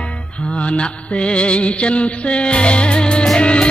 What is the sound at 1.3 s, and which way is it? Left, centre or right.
Music, left.